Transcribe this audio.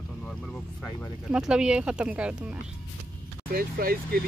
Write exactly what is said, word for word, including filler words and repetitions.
तो नॉर्मल वो फ्राई वाले करते। मतलब ये ख़त्म कर दूँ मैं। फ्रेंच फ्राइज़ के लिए।